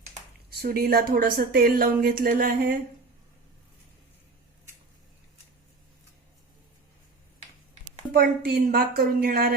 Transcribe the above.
सुरीला थोडंसं तेल लावून घेतलेलं आहे. पण 3 भाग करून घेणार.